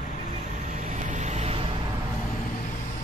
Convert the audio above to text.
(no speech)